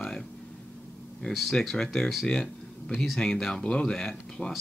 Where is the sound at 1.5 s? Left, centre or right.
Centre.